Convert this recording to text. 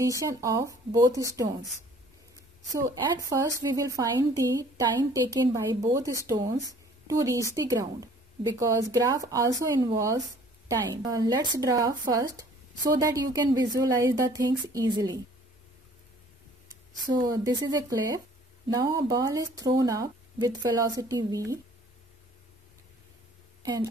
Position of both stones. So at first we will find the time taken by both stones to reach the ground, because graph also involves time. Let's draw first so that you can visualize the things easily. So this is a cliff. Now a ball is thrown up with velocity v, and